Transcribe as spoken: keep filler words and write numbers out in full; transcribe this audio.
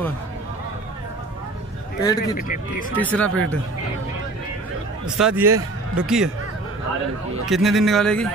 पेट की तीसरा पेट है। उस्ताद ये डुकी है, कितने दिन निकालेगी?